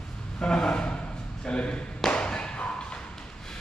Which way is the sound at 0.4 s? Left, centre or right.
Centre.